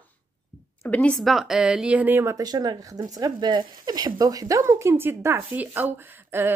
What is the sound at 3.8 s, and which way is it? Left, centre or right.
Speech, right.